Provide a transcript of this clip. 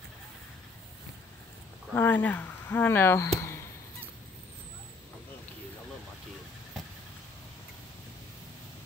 I know, I know. I love kids. I love my kids.